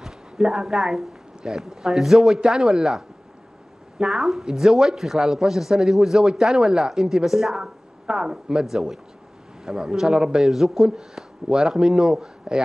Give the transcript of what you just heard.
لا قاعد. قاعد. اتزوج تاني ولا لا؟ نعم. اتزوج في خلال 12 سنة دي هو اتزوج تاني ولا انت بس؟ لا خالص. ما تزوج. تمام، ان شاء الله ربنا يرزقكم. ورغم انه.